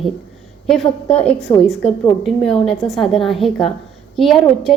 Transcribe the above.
हे फक्त एक सोयीस्कर प्रोटीन मिळवण्याचं साधन आहे का, की या रोजच्या